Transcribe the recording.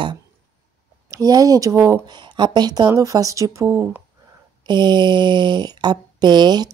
E aí, gente, eu vou apertando, eu faço tipo, aperto.